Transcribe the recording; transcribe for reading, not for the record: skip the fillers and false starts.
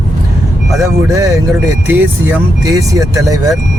அதை விட எங்களுடைய தேசியம், தேசிய தலைவர்.